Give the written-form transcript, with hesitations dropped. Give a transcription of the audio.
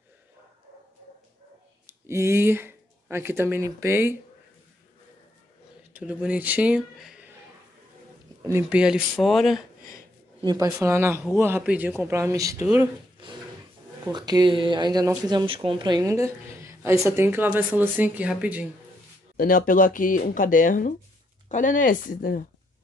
E aqui também limpei. Tudo bonitinho. Limpei ali fora. Meu pai foi lá na rua rapidinho comprar uma mistura, porque ainda não fizemos compra ainda. Aí só tem que lavar essa loucinha aqui rapidinho. Daniel pegou aqui um caderno. Caderno é esse, Daniel?